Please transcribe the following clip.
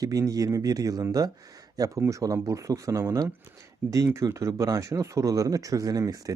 2021 yılında yapılmış olan bursluluk sınavının din kültürü branşının sorularını çözelim istedim.